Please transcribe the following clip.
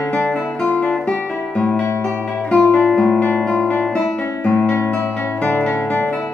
(no speech)